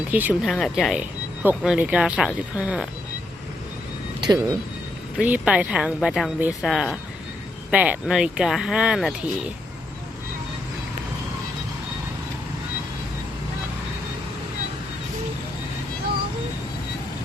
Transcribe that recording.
ที่ชุมทางหาดใหญ่ 6:35 ถึงที่ปลายทางบาดังเบซา 8:05 น.